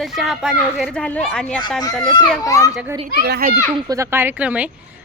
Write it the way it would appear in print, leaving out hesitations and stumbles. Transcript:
चहा पाणी वगैरे झालं आणि आता आम्ही चाललोय प्रियंका आमच्या घरी. तिकडे हळदी कुंकूचा कार्यक्रम आहे.